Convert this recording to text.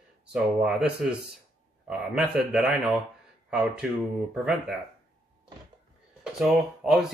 So this is a method that I know how to prevent that. So all